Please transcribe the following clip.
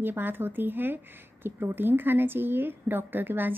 ये बात होती है कि प्रोटीन खाना चाहिए, डॉक्टर के पास।